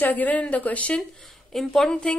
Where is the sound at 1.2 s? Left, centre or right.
Centre.